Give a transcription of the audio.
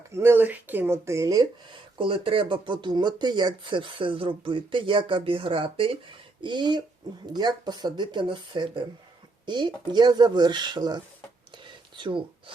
Нелегкі моделі, коли треба подумати, як це все зробити, як обіграти і як посадити на себе. І я завершила цю.